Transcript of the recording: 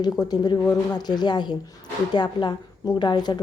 कोथिंबीर वरून घातलेली आहे. इथे आपला मूग डाळीचा.